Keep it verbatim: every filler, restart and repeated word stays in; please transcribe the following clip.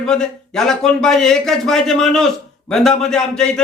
मध्ये याला कोण पाहिजे? एकच पाहिजे माणूस बंदामध्ये आमच्या इथं.